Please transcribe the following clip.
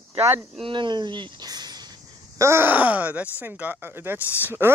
God, that's the same God. That's.